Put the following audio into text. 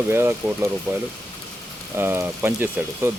వేల కోట్ల రూపాయలు పనిచేశాడు. సో